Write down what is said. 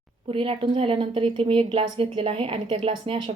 पुरी लाटून झाल्यानंतर इथे मी एक ग्लास घेतलेला आहे आणि त्या ग्लासने अशा